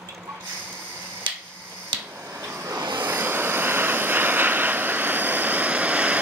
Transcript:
(no speech)